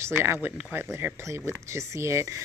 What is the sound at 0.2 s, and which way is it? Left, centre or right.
Speech, right.